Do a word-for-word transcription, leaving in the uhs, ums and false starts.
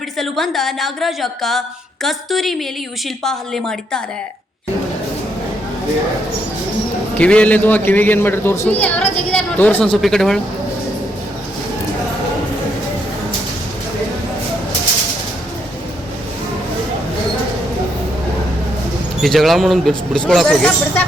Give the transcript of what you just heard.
ಬಿಡಿಸಲು ಬಂದ ನಾಗರಾಜ್ ಅಕ್ಕ ಕಸ್ತೂರಿ ಮೇಲೆಯೂ ಶಿಲ್ಪಾ ಹಲ್ಲೆ ಮಾಡಿದ್ದಾರೆ. ಕಿವಿಯಲ್ಲಿ ಅಥವಾ ಕಿವಿಗೆ ಏನು ಮಾಡ್ರಿ ತೋರ್ಸು. ತೋರ್ಸು ಒಂದ್ ಸ್ವಲ್ಪ ಈ ಕಡೆ ಹೊಳ್ಳ. ಈ ಜಗಳ ಮಾಡೋದು ಬಿಡ್ಸ್ ಬಿಡಿಸ್ಕೊಳಕ್ ಹೋಗಿ. ಬಿಡ್ಸಾಕ್.